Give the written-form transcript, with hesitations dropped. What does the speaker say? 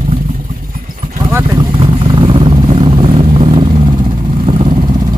Mate.